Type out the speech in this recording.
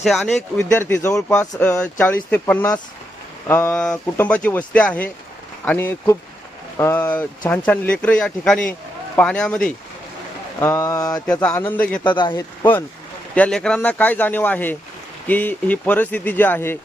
असे अनेक विद्यार्थी जवळपास 40 ते 50 कुटुंबाची वस्ती आहे आणि खूप छान छान लेकरं या ठिकाणी पाण्यामध्ये त्याचा आनंद घेतात आहेत. पण त्या लेकरांना काय जाणीव आहे की ही परिस्थिती जी आहे.